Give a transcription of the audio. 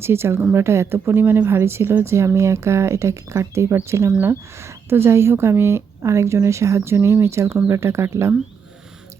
চাল কুমড়াটা এত পরিমাণে ভারী ছিল যে আমি একা এটাকে কাটতেই পারছিলাম না। তো যাই হোক, আমি আরেকজনের সাহায্য নিয়ে আমি চাল কুমড়াটা কাটলাম।